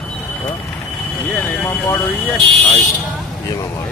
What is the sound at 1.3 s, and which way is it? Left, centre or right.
Speech, left.